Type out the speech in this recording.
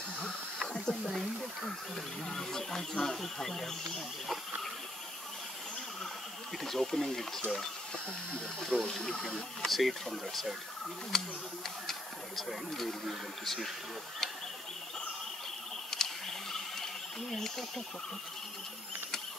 It is opening its the throat. You can see it from that side. That side you will be able to see it.